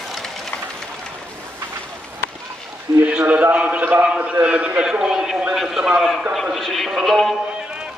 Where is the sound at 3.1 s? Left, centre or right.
Centre.